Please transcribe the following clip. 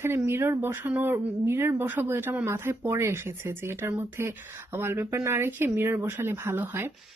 এখানে মিরর বসাবো, এটা আমার মাথায় পরে এসেছে যে এটার মধ্যে ওয়ালপেপার না রেখে মিরর বসালে ভালো হয়।